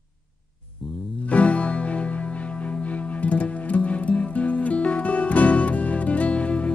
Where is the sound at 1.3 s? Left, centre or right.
Left.